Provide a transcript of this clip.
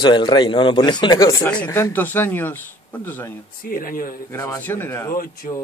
Del rey, ¿no? No poner una cosa. Hace tantos años. ¿Cuántos años? Sí, el año de Grabación era 8.